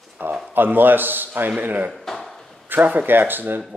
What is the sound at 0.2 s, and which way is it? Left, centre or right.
Speech, right.